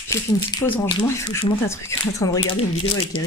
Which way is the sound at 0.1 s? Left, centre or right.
Centre.